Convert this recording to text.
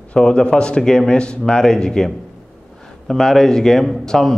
So the first game is marriage game. The marriage game, some